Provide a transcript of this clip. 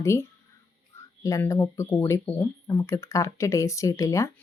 മതി, ഇല്ല എന്തെങ്കിലും ഉപ്പ് കൂടി പോവും, നമുക്ക് കറക്റ്റ് ടേസ്റ്റ് കിട്ടില്ല.